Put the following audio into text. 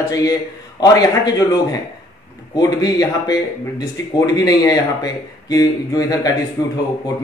चाहिए। और यहाँ के जो लोग हैं, कोर्ट भी यहाँ पे, डिस्ट्रिक्ट कोर्ट भी नहीं है यहाँ पे कि जो इधर का डिस्प्यूट हो कोर्ट।